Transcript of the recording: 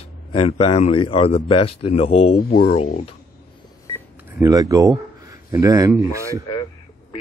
And family are the best in the whole world. And you let go, and then you.